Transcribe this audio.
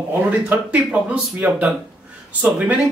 Already 30 problems we have done. So remaining